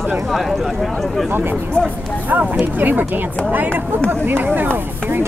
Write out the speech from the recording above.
I mean, we were dancing. I know. We were doing it very.